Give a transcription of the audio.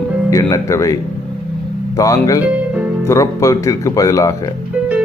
எண்ணற்றவை. தாங்கள் துறப்பவற்றிற்கு பதிலாக.